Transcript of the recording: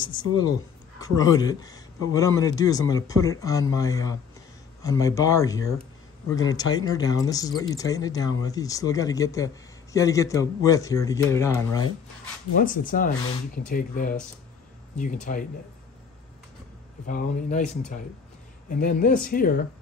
It's a little corroded, but what I'm going to do is I'm going to put it on my bar here. We're going to tighten her down. This is what you tighten it down with. You still got to get the width here to get it on, right? Once it's on, then you can take this, you can tighten it. You follow me? Nice and tight. And then this here,